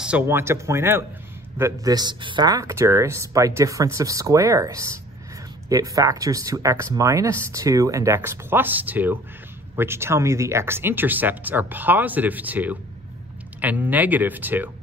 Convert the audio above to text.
Also want to point out that this factors by difference of squares. It factors to x minus 2 and x plus 2, which tell me the x-intercepts are positive 2 and negative 2.